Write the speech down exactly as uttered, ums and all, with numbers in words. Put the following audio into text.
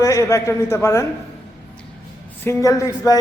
এই বাইকটা নিতে পারেন। Single disc bike.